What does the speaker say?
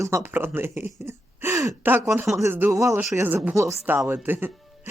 про неї. Так вона мене здивувала, що я забула вставити.